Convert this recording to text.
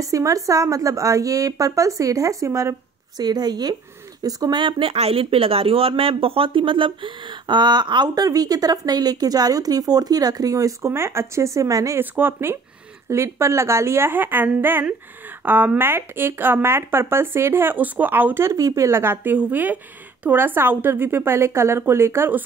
सिमर सा, मतलब ये पर्पल शेड है, सिमर शेड है ये, इसको मैं अपने आईलिड पे लगा रही हूँ। और मैं बहुत ही मतलब आउटर we की तरफ नहीं लेके जा रही हूँ, 3/4 ही रख रही हूँ इसको। मैं अच्छे से मैंने इसको अपनी लिड पर लगा लिया है। And then mat, एक mat purple shade है, उसको आउटर we पे लगाते हुए थोड़ा सा आउटर we पे पहले कलर को लेकर उस।